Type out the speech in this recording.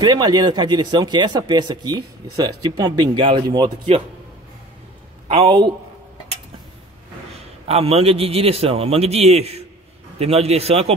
Cremalheira com a direção, que é essa peça aqui, essa é tipo uma bengala de moto aqui, ó, a manga de direção, a manga de eixo. Terminal de direção é